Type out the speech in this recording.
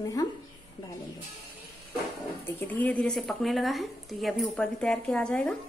में हम डालेंगे। देखिए धीरे धीरे से पकने लगा है, तो ये अभी ऊपर भी तैयार के आ जाएगा।